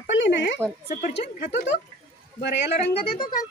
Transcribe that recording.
Apple आहे ना हे? सफरचंद खातो तो? बरं, याला रंग देतो का?